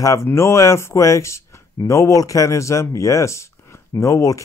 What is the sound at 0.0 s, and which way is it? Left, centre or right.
Speech, left.